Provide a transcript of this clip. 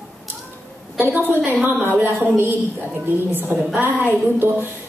Talagang full-time mama, wala akong maid. Naglilinis ako ng bahay, luto.